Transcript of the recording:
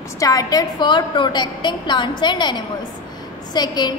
Started for protecting plants and animals. Second,